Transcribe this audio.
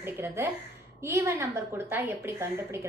கண்டுபிடிக்கிறது, even number கொடுத்தா எப்படி கண்டுபிடிக்கிறது.